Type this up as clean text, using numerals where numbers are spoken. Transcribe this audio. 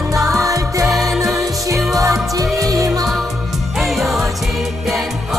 만날 때는 쉬웠지만 헤어질 땐.